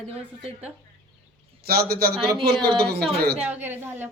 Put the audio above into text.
दिवसच इथं. चालतं चालतं, तुला फोन करतो मग मी थोड्या वेळात. सवासण्या वगैरे झाल्या.